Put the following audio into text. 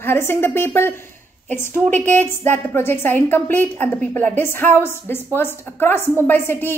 Harassing the people. It's 2 decades that the projects are incomplete and the people are dishoused, dispersed across Mumbai city.